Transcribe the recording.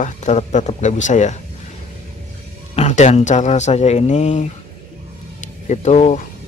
Tetap nggak bisa ya. Dan cara saya ini itu.